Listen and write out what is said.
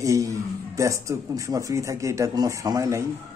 এই ব্যস্ত কোন সময় ফ্রি থাকে এটা কোনো সময় নাই।